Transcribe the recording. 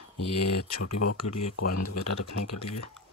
ये छोटी पॉकेट, ये कॉइन वगैरह रखने के लिए।